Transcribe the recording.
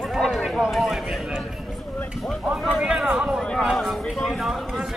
Voimille. Onko vielä halukkaita?